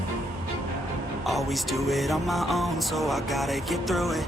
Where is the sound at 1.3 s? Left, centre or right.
Centre.